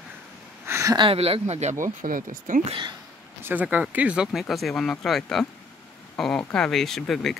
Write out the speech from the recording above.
Elvileg nagyjából felöltöztünk, és ezek a kis zoknik azért vannak rajta, a kávés bögrék.